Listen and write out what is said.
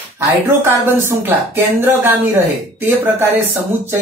Hydrocarbon શૃંખલા કેન્દ્રગામી રહે તે પ્રકારે સમુચ્ચય.